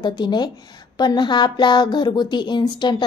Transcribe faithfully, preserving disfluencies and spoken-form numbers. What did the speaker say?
पद्धतीने, पण हा आपला घरगुती इन्स्टंट.